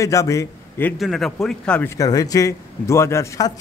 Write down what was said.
যাবে। এর জন্য একটা পরীক্ষা আবিষ্কার হয়েছে 2007।